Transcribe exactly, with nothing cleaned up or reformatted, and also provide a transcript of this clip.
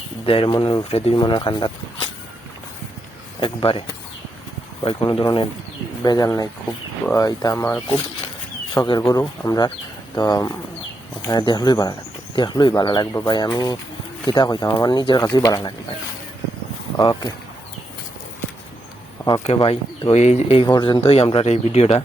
দেড় মনের উপরে, দুই মনের খান্দাত একবারে ভাই, কোনো ধরনের ভেজাল নাই। খুব এটা আমার খুব শখের গরু আমরা তো। হ্যাঁ, দেখলেই ভালো লাগবে, দেখলেই ভালো লাগবে ভাই। আমি কিতা কইতাম, আমার নিজের কাছেই ভালো লাগে ভাই। ওকে ওকে ভাই, তো এই এই পর্যন্তই আমরা এই ভিডিওটা।